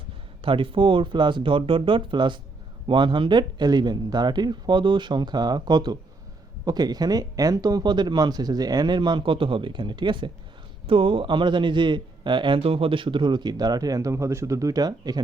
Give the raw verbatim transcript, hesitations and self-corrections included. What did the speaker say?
thirty four plus dot dot dot plus one hundred eleven, ধারাটির পদ সংখ্যা কত? ওকে, এখানে এনতম পদের মান চাইছে যে এন এর মান কত হবে এখানে, ঠিক আছে? তো আমরা জানি যে এনতম পদের সূত্র হলো কি, ধারাটির এনতম পদের সূত্র দুইটা এখানে।